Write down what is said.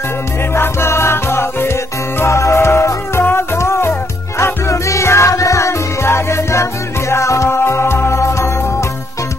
Mĩbango gĩtuo. Atumia menyihagĩria athuri ao.